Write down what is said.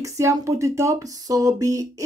And put it up, so be it.